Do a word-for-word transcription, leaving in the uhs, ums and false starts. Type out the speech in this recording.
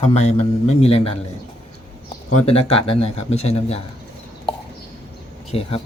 ทำไมมันไม่มีแรงดันเลย เพราะมันเป็นอากาศด้านในครับ ไม่ใช่น้ำยา โอเคครับ